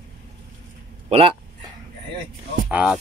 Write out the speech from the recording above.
Wala. Ah.